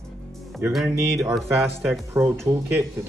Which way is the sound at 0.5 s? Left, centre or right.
Centre.